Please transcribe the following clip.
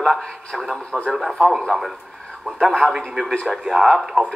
Ich habe gedacht, da muss man selber Erfahrung sammeln. Und dann habe ich die Möglichkeit gehabt, auf